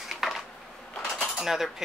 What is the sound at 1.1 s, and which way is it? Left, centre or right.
Cutlery, centre.